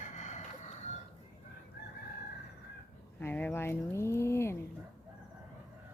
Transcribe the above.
หายไวๆ นุ้ย